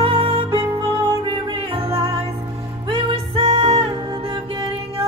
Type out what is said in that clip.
Before we realized we were sad of getting.